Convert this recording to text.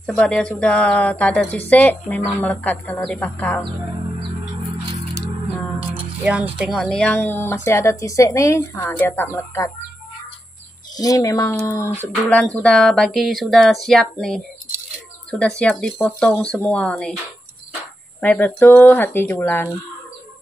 Sebab dia sudah tak ada sisik, memang melekat kalau dibakar. Nah, yang tengok ni yang masih ada sisik ni, dia tak melekat. Ni memang Julan sudah bagi, sudah siap ni. Sudah siap dipotong semua ni. Baik betul hati Julan.